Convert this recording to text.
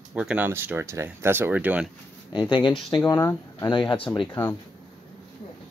Working on the store today. That's what we're doing. Anything interesting going on? I know you had somebody come.